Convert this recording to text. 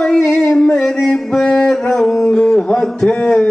मेरी बेरंग हथेली।